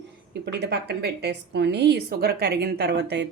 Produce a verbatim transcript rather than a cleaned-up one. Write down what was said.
ఇప్పుడు ఇది పక్కన పెట్టేసుకొని ఈ షుగర్ కరిగిన తర్వాత అయితే.